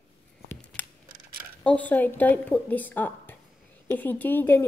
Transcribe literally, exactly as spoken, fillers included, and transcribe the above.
Also, don't put this up. If you do, then